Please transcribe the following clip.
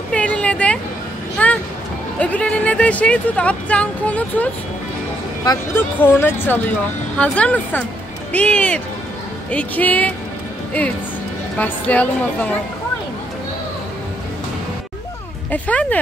Bir eline de. Ha, öbür eline de şey tut, up down konu tut. Bak, bu da korna çalıyor. Hazır mısın? Bir, iki, üç. Başlayalım o zaman. Efendim?